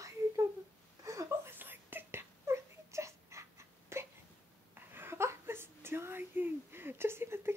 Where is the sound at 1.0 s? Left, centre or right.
Right.